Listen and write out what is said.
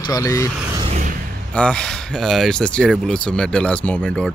Actually, it's a cherry blossom at the last moment or.